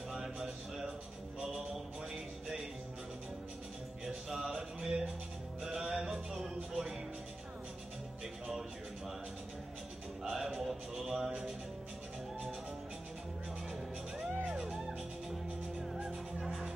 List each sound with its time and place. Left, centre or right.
0.1 s a sound: centre
4.0 s music: centre
10.3 s a sound: centre
14.1 s music: centre
14.4 s music: right
16.0 s music: right
16.4 s music: centre